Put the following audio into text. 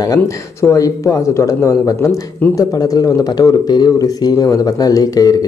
So இப்போ அது தொடர்ந்து வந்து பார்த்தீங்கன்னா இந்த படத்தில் வந்து பார்த்தா ஒரு பெரிய ஒரு சீனே வந்து பார்த்தீங்கன்னா லீக் ஆகிருக்கு.